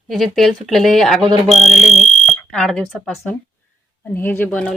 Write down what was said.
हे जे तेल सुटलेलं आहे, अगोदर बनवलेलं आहे मी 8 दिवसापासून. आणि हे जे बनवले.